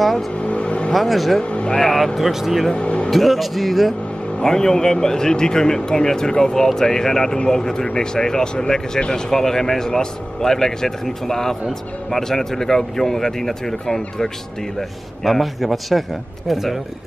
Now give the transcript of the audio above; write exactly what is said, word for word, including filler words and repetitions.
Hangen ze? Nou ja, drugsdealen. Drugsdealen? Hangjongeren, die kom je, kom je natuurlijk overal tegen en daar doen we ook natuurlijk niks tegen. Als ze lekker zitten en ze vallen geen mensen last, blijf lekker zitten, geniet van de avond. Maar er zijn natuurlijk ook jongeren die natuurlijk gewoon drugs dealen. Maar mag ik daar wat zeggen? Ja, tuurlijk.